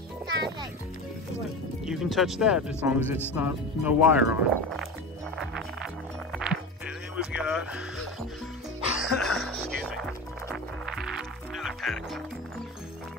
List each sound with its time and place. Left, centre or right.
1.9 s speech: centre
6.3 s music: centre
7.2 s speech: centre
8.9 s music: centre